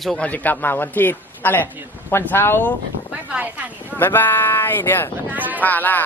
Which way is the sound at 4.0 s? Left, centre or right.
Left.